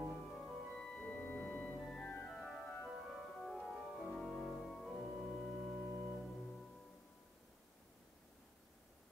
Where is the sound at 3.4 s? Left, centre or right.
Centre.